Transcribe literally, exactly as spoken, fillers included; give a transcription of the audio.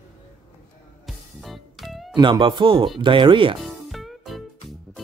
Number four, diarrhea.